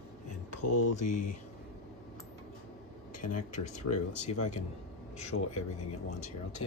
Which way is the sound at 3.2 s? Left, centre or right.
Left.